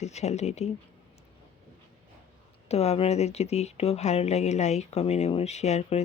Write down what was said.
ঝাল রেডি। তো আপনাদের যদি একটু ভালো লাগে, লাইক, কমেন্ট এবং শেয়ার করে।